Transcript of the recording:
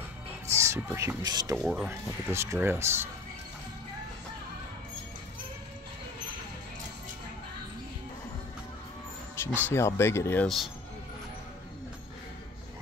Super huge store. Look at this dress. You can see how big it is.